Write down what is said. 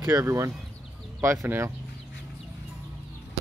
Care, everyone. Bye for now.